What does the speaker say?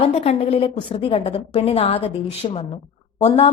അവന്റെ കണ്ണുകളിലെ കുസൃതി കണ്ടതും പെണ്ണിനാകെ ദേഷ്യം വന്നു. ഒന്നാമത്.